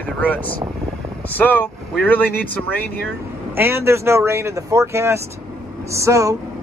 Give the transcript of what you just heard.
The roots. So we really need some rain here, and there's no rain in the forecast. So